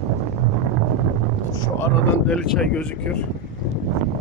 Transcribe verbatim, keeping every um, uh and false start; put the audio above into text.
Şu aradan Deliçay gözükür.